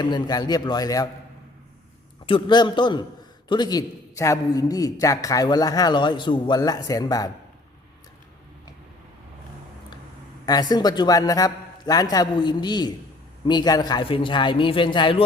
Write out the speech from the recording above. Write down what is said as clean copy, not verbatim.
ำเนินการเรียบร้อยแล้ว จุดเริ่มต้นธุรกิจชาบูอินดี้จากขายวันละ 500 สู่วันละแสนบาท ซึ่งปัจจุบันนะครับ ร้านชาบูอินดี้มีการขายแฟรนไชส์มีแฟรนไชส์ร่วม